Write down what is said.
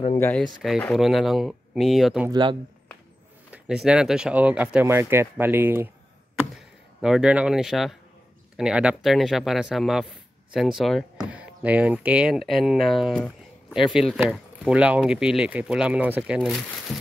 Karon guys, kay puro na lang Mio tong vlog. List na to siya og aftermarket. Bali na-order na ko ni siya. Kani adapter ni siya para sa MAF sensor. Dayon K&N na air filter. Pula akong gipili kay pula man ako sa sakyanan.